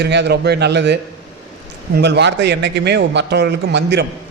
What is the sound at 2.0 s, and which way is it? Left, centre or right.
A man's voice, right.